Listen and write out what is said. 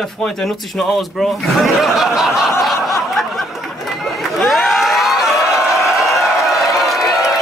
Freund, der nutzt sich nur aus, Bro.